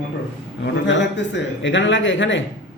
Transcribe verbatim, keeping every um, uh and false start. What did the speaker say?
কোথায় লাগতেছে? এখানে লাগে, এখানে।